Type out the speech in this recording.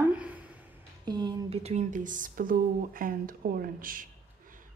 In between this blue and orange.